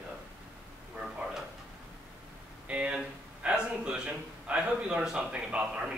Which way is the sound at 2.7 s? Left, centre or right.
Centre.